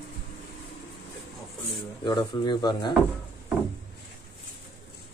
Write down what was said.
இதோட full view பாருங்கள்.